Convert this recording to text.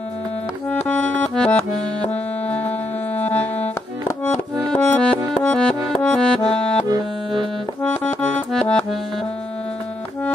(no speech)